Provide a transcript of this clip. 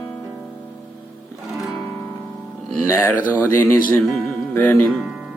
Nerede o denizim benim?